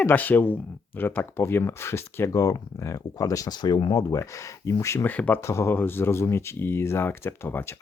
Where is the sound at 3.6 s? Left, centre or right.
Left.